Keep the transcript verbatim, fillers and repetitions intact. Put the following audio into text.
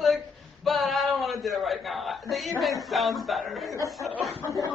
But I don't want to do it right now. The evening sounds better. So.